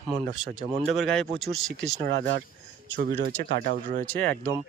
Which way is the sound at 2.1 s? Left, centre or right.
Right.